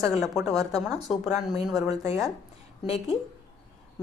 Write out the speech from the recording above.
தோசைகளில் போட்டு வறுத்தோம்னா சூப்பரான மீன் வறுவல் தயார். இன்றைக்கி.